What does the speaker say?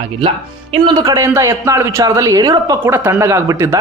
ಆಗಿಲ್ಲ. ಇನ್ನೊಂದು ಕಡೆಯಿಂದ ಯತ್ನಾಳ್ ವಿಚಾರದಲ್ಲಿ ಯಡಿಯೂರಪ್ಪ ಕೂಡ ತಣ್ಣಗಾಗ್ಬಿಟ್ಟಿದ್ದಾರೆ.